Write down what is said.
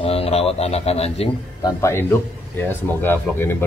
Ngerawat anakan anjing tanpa induk ya. Semoga vlog ini.